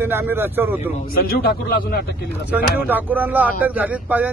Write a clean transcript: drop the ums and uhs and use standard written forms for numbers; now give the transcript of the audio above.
आम्ही रस्त्यावर उतरू. संजीव ठाकूरला अजून अटक केली जाते. संजीव ठाकूरांना अटक झालीच पाहिजे.